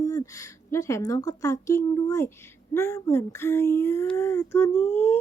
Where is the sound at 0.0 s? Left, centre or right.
Centre.